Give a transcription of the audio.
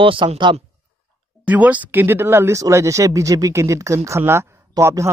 Sangtam. Viewers, candidate la list ulai jaise BJP candidate khan la. To apni khan.